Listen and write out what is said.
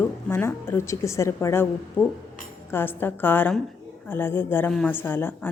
మన రుచికి సరిపడా ఉప్పు, కాస్త కారం, అలాగే గరం మసాలా.